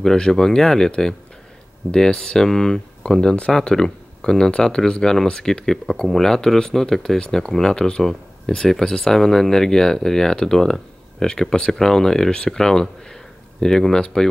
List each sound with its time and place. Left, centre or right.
0.0 s speech: centre